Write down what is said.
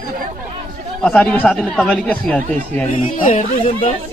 पछाडिको साथीले तपाईँले के सिकायो त्यही सिकाइदिनुहोस्। हेर्दैछु नि त।